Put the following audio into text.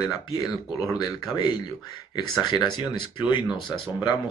De la piel, el color del cabello, exageraciones que hoy nos asombramos.